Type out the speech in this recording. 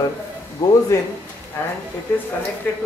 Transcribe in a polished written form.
Goes in and it is connected to